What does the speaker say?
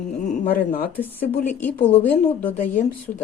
маринад з цибулі і половину додаємо сюди.